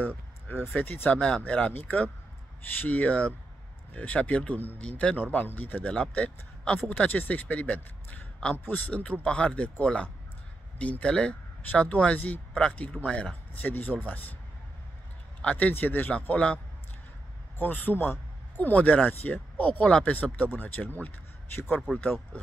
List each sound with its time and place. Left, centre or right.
1.1 s a man's voice: centre
1.5 s speech: left
8.5 s speech: left
9.2 s speech: centre
12.9 s a man's voice: centre
13.7 s speech: left
15.4 s speech: left
17.6 s speech: left